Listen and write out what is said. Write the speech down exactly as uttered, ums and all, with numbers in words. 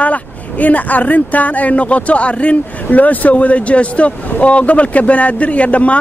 In arrintan ay noqoto arrin loo soo wada jeesto oo gobolka Banaadir iyo dhammaan.